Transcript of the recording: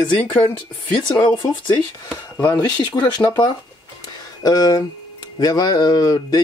Ihr sehen könnt, 14,50 Euro war ein richtig guter Schnapper. Wer war der?